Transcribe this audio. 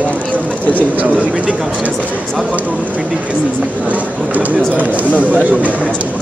Bending காமிச்சிட்டே sir. Sir பார்த்த ஒன்று bending case sir. அவர் திருப்பி.